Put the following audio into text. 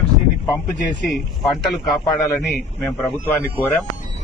పంపు చేసి పంటలు కాపాడాలని మేము ప్రభుత్వాన్ని కోరాం.